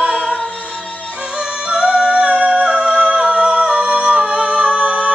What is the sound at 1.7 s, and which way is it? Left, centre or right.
Music, right.